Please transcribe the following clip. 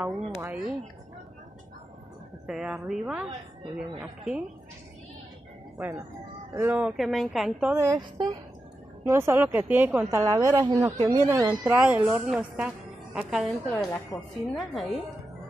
Humo ahí. Se ve arriba, y viene aquí. Bueno, lo que me encantó de este no es solo que tiene con talavera, sino que miren, la entrada del horno está acá dentro de la cocina, ahí.